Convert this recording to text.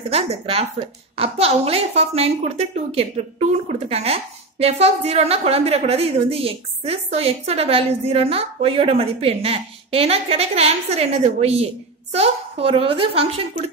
தான் இந்த கிராஃப். அப்போ அவங்களே F of 9 கொடுத்து 2 கேட்டு 2ன்னு கொடுத்துருக்காங்க. எஃப் ஆஃப் 0னா குழம்பிடக்கூடாது, இது வந்து எக்ஸ். ஸோ எக்ஸோட வேல்யூ 0னா ஒய்யோட மதிப்பு என்ன? ஏன்னா கிடைக்கிற ஆன்சர் என்னது? ஒய். ஸோ ஒரு இது ஃபங்க்ஷன் கொடுத்து.